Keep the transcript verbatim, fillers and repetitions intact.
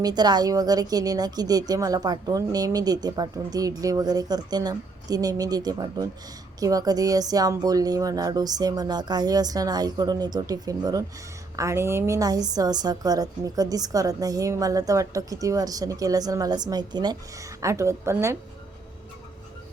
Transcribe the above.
मी तर आई वगैरे केली ना की देते मला पाठवून, नेहमी देते पाठवून. ती इडली वगैरे करते ना, ती नेहमी देते पाठवून. किंवा कधी असे आंबोली म्हणा, डोसे म्हणा, काही असलं ना आईकडून येतो टिफिन भरून. आणि मी नाही सहसा करत, मी कधीच करत नाही. हे मला तर वाटतं किती वर्षांनी केलं असेल मलाच माहिती नाही, आठवत पण नाही.